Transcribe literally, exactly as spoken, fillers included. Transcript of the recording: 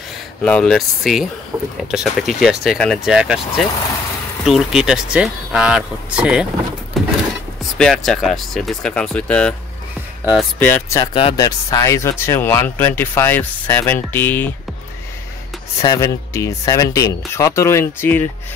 Now let's see এটার সাথে কী কী আসছে। এখানে জ্যাক আসছে, টুল কিট আসছে, আর হচ্ছে স্পেয়ার চাকা আসছে। This car comes with spare চাকা that size হচ্ছে one twenty five seventy seventy seventeen, সতেরো ইঞ্চির।